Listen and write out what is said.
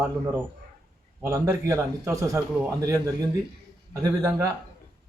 వాళ్ళు ఉన్నారో వాళ్ళందరికీ ఇలా నిత్యావసర సరుకులు అందజేయడం జరిగింది. అదేవిధంగా.